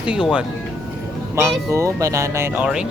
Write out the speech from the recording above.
Do you want? Mango, banana, and orange?